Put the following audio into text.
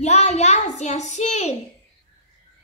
Ja, ja, sehr schön.